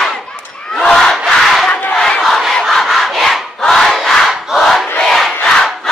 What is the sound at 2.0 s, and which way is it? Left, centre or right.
Battle cry, centre.